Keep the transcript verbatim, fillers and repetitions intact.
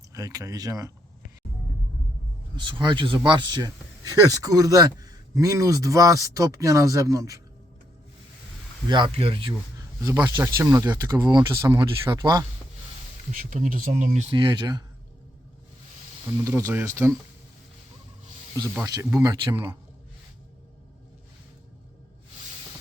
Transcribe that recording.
Hejka, jedziemy. Słuchajcie, zobaczcie. Jest kurde minus dwa stopnia na zewnątrz. Ja pierdziu. Zobaczcie, jak ciemno, to ja tylko wyłączę w samochodzie światła. Już się pewnie, że za mną nic nie jedzie. Bo na drodze jestem. Zobaczcie, bum, jak ciemno.